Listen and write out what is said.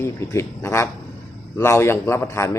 ที่ผิดๆนะครับ เรายังรับประทานไม่